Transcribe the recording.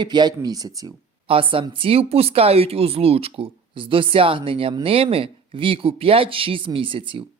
5 місяців. А самців пускають у злучку з досягненням ними віку 5-6 місяців.